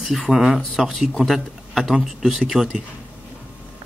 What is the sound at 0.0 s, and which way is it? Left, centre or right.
Speech, centre.